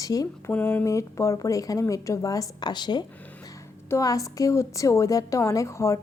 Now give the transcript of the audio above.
15 minute পর পর এখানে মেট্রো বাস আসে। তো আজকে হচ্ছে ওয়েদারটা অনেক হট।